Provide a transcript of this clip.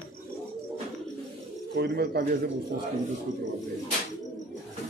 कोई नहीं, मैं कालिया से पूछता हूँ, स्कीम तो उसको करवाते हैं।